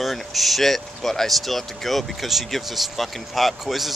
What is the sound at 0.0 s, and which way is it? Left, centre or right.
Speech, centre.